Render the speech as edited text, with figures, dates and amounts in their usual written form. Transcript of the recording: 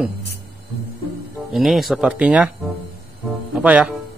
Ini sepertinya apa ya?